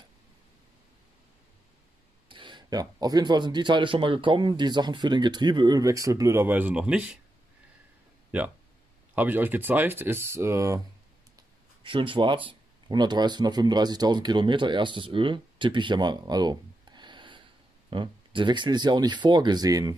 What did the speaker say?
Ja, auf jeden Fall sind die Teile schon mal gekommen. Die Sachen für den Getriebeölwechsel blöderweise noch nicht. Ja, habe ich euch gezeigt. Ist schön schwarz. 130, 135.000 Kilometer, erstes Öl. Tippe ich ja mal. Also, ja. Der Wechsel ist ja auch nicht vorgesehen.